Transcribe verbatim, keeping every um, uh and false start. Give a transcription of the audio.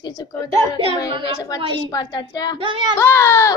Scrieți în comentarii dacă mai vrei să faceți partea a treia. Dă-mi. Bă!